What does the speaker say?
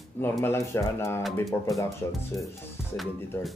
Normal lang siya na before production, 70-30.